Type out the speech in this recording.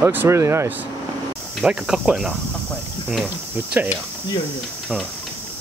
Looks really nice. バイクかっこいいな。かっこいい。うん、むっちゃええやん。いいよいいよ。うん。